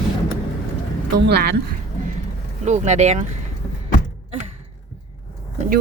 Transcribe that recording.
ตรงหลาน ลูกนาแดง อยู่